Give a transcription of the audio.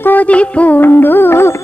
കൊതി പൂണ്ടു.